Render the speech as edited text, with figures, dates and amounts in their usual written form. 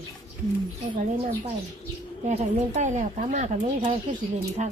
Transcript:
อืม เขาก็เลยนำไป แต่ขันแม่นไปแล้วกลับมาขันไม่มีใครคือสิเล่นคัก